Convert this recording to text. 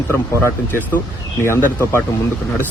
పోరాటం చేస్తూ మీ అందరితో పాటు ముందుకు నడుస్తూ.